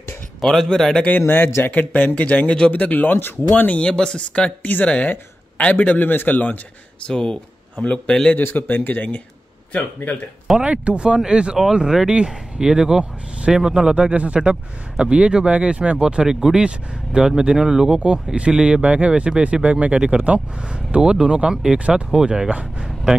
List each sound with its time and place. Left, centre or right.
0.4 s speech: centre
1.2 s speech: left
1.7 s speech: left
3.8 s speech: centre
5.6 s speech: left
7.1 s speech: centre
8.4 s speech: left
10.6 s speech: right
18.0 s speech: right
18.8 s speech: right